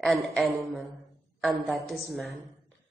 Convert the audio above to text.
an animal, and that is man.